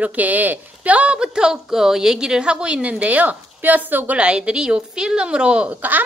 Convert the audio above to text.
이렇게 뼈부터 얘기를 하고 있는데요. 뼈 속을 아이들이 요 필름으로.